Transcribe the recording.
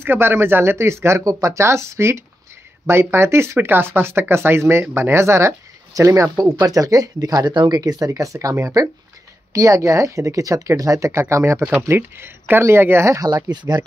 इसके बारे में जान लें तो इस घर को 50 feet by 35 feet के आसपास तक का साइज़ में बनाया जा रहा है। चलिए मैं आपको ऊपर चल के दिखा देता हूँ कि किस तरीके से काम यहाँ पे किया गया है। ये देखिए छत के ढलाई तक का काम यहाँ पे कंप्लीट कर लिया गया है। हालांकि इस घर